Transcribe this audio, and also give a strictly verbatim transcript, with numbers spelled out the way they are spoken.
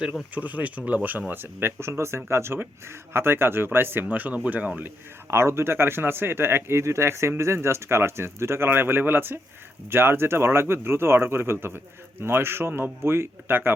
এরকম ছোটো ছোটো স্টোনগুলো বসানো আছে। ব্যাক পোর্শনটাও সেম কাজ হবে, হাতায় কাজ হবে, প্রাইস সেম নয়শো নব্বই টাকা অনলি। আরও দুইটা কালেকশন আছে, এটা এক, এই দুইটা এক same design, just colour change. দুইটা কালার অ্যাভেলেবেল আছে, যার যেটা ভালো লাগবে দ্রুত অর্ডার করে ফেলতে হবে। নয়শো নব্বই টাকা।